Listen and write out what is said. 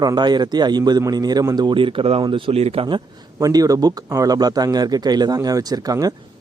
2050 மணி நேரம் வந்து ஓடி இருக்கிறதா வந்து சொல்லியிருக்காங்க. வண்டியோட புக் அவைலபிளாக தாங்க இருக்குது, கையில் தாங்க வச்சுருக்காங்க.